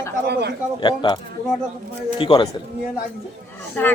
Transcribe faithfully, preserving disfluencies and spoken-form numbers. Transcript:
একটা। কি করেছেন?